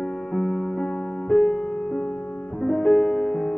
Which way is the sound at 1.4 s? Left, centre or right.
Centre.